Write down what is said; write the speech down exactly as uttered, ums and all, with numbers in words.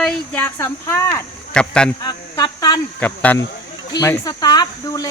อยากสัมภาษณ์ กัปตัน อ่ะกัปตัน กัปตัน ทีม ไม่ staff ดูแล